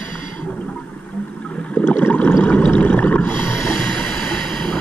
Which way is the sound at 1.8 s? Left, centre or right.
Left.